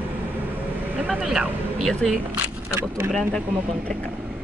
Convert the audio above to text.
Es más delgado. Y yo estoy acostumbrada a andar como con tres capas.